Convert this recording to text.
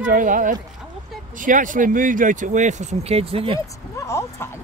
Enjoy that then. I loved it. She actually moved out of way for some kids, didn't you? Not all time.